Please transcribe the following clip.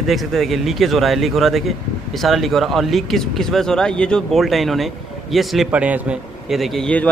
देख सकते हैं, देखिए लीकेज हो रहा है, लीक हो रहा है, देखिए ये सारा लीक हो रहा है। और लीक किस वजह से हो रहा है, ये जो बोल्ट है इन्होंने ये स्लिप पड़े हैं इसमें, ये देखिए ये